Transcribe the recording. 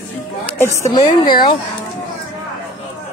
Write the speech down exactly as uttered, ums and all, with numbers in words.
It's the moon, girl.